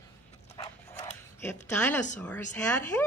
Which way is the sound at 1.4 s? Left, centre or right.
Centre.